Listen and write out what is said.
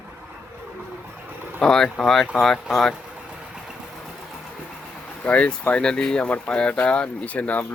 Hi hi hi hi guys, finally আমার পায়রাটা নিচে নামলো।